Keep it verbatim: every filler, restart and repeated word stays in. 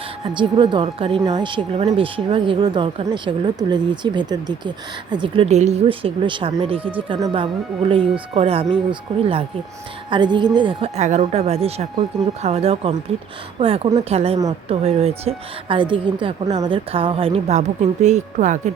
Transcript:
আর যেগুলো দরকারি নয় সেগুলো, মানে বেশিরভাগ যেগুলো দরকার নয় সেগুলো তুলে দিয়েছি ভেতর দিকে, আর যেগুলো ডেলি ইউজ সেগুলো সামনে রেখেছি, কেন বাবু ওগুলো ইউজ করে, আমি ইউজ করি, লাগে। আর এদিকে কিন্তু দেখো এগারোটা বাজে, সাক্ষর কিন্তু খাওয়া দাওয়া কমপ্লিট, ও এখনও খেলায় মত্ত হয়ে রয়েছে। আর এদিকে কিন্তু এখনও আমাদের খাওয়া হয়নি, বাবু কিন্তু এই একটু আগে।